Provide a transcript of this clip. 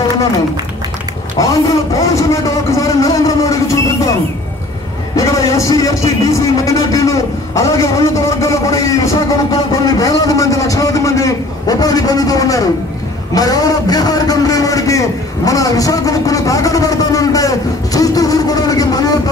ఉన్నాను. ఆంధ్రుల పౌరుషం ఏంటో ఒకసారి నరేంద్ర మోడీకి చూపిద్దాం. ఇక్కడ SC, ST, BC, మైనార్టీలు అలాగే ఉన్నత వర్గాలు కూడా ఈ విశాఖ ఉక్కులో కొన్ని వేలాది మంది, లక్షలాది మంది ఉపాధి పొందుతూ ఉన్నారు. మరెవరో బీహార్ కంపెనీ వాడికి మన విశాఖ ఉక్కును తాకట్టు పెడతానంటే చూస్తూ ఊరుకోవడానికి మన.